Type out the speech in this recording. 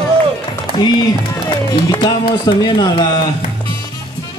Y invitamos también a la